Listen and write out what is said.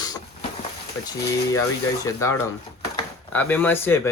પછી આવી જાય છે દાડમ. આ બે માં છે ભાઈ.